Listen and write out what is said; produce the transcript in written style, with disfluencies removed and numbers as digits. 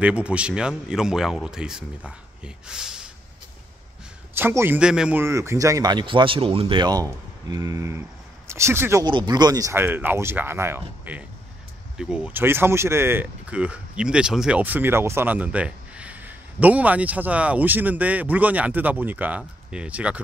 내부 보시면 이런 모양으로 되어 있습니다. 예. 창고 임대 매물 굉장히 많이 구하시러 오는데요. 실질적으로 물건이 잘 나오지가 않아요. 예. 그리고 저희 사무실에 그 임대 전세 없음이라고 써놨는데 너무 많이 찾아오시는데 물건이 안 뜨다 보니까, 예, 제가.